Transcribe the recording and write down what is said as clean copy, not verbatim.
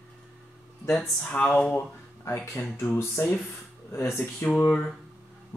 That's how I can do safe, secure.